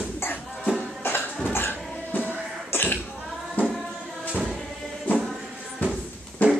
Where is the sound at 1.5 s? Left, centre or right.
Left.